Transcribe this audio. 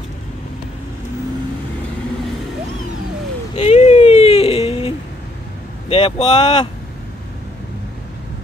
Ý, đẹp quá.